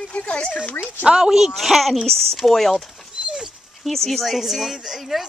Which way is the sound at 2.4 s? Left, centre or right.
Centre.